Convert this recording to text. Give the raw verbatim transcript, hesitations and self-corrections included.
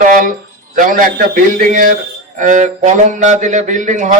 দল যেমন একটা বিল্ডিং এর কলম না দিলে বিল্ডিং হয়।